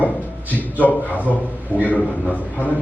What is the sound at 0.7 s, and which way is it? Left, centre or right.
A man's voice, left.